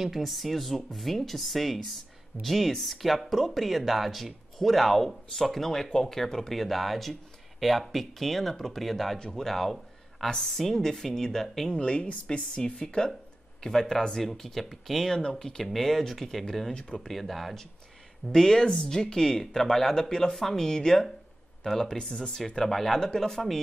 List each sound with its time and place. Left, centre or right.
0.2 s a woman's voice: centre
6.5 s a woman's voice: centre
11.7 s speech: left
13.6 s a woman's voice: centre
15.3 s a woman's voice: centre
18.3 s a woman's voice: centre
22.7 s speech: centre
22.9 s a woman's voice: centre